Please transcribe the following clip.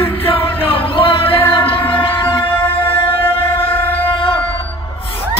Don't know what.